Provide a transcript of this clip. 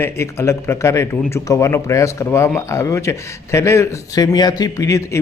એક અલગ પ્રકારે ઋણ ચૂકવવાનો પ્રયાસ કરવામાં આવ્યો છે. થેલેસેમિયાથી પીડિત.